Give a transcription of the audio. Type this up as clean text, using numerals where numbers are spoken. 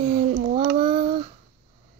Lava.